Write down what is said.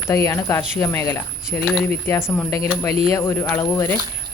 കുത്തകയാണ് കാർഷിക മേഖല. ചെറിയൊരു വ്യത്യാസമുണ്ടെങ്കിലും വലിയ ഒരു അളവ് വരെ.